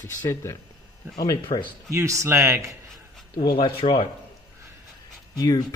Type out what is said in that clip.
He said that. I'm impressed. You slag. Well, that's right. You.